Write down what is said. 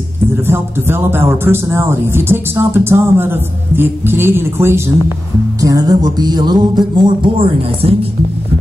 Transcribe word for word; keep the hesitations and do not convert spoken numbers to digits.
That have helped develop our personality. If you take Stompin' Tom out of the Canadian equation, Canada will be a little bit more boring, I think.